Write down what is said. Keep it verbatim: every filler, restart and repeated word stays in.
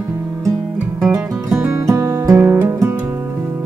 (no speech)